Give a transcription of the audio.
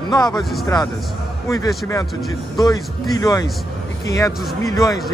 Novas estradas, um investimento de 2 bilhões e 500 milhões de